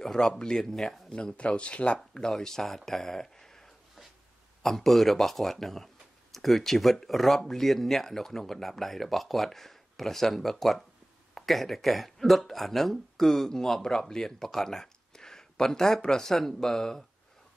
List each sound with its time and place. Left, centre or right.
0.0 s speech: centre
1.1 s speech: left
2.3 s speech: centre
4.6 s speech: centre